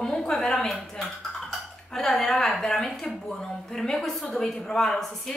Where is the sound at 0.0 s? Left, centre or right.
Centre.